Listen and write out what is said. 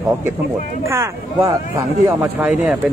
ขอเก็บทั้งหมด ค่ะ ว่าถังที่เอามาใช้เนี่ยเป็น